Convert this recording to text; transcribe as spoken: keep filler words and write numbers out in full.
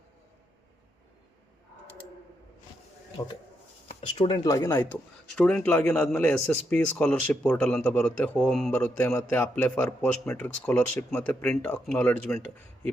Okay, student login ಆಯಿತು. Student login ಆದಮೇಲೆ S S P scholarship portal ಅಂತ ಬರುತ್ತೆ, ಹೋಮ್ ಬರುತ್ತೆ, ಮತ್ತು apply for post matric scholarship ಮತ್ತು ಪ್ರಿಂಟ್ ಅಕ್ನಾಲೆಡ್ಜ್ಮೆಂಟ್. ಈ.